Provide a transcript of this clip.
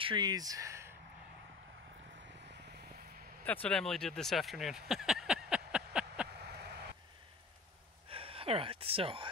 Trees. That's what Emalee did this afternoon. All right, so